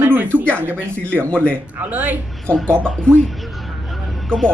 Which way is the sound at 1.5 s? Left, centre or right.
Right.